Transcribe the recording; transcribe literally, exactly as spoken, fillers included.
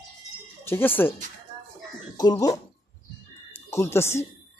ঠিক আছে, খুলবো, খুলতেছি।